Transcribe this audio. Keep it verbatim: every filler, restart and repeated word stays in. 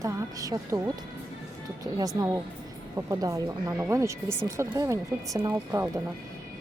Так, що тут? Тут я знову попадаю на новиночку. вісімсот гривень, тут ціна оправдана.